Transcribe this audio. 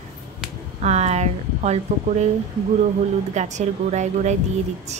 আর অল্প করে গুঁড়ো হলুদ গাছের গোড়ায় গোড়ায় দিয়ে দিচ্ছি।